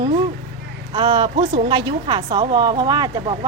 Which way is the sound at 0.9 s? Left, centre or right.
Centre.